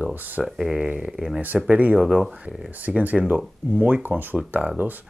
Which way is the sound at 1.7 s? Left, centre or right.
Right.